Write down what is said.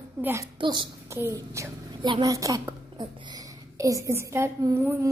Gastoso que he hecho. La marca es será muy.